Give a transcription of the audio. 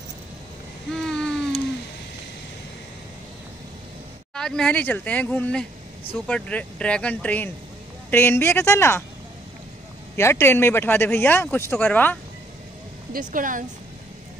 ताजमहल ही चलते हैं घूमने। Super dragon train, train भी है क्या चला यार? ट्रेन में ही बैठवा दे भैया, कुछ तो करवा। Disco dance.